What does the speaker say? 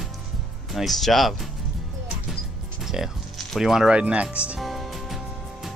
Nice job. Yeah. Okay, what do you want to ride next?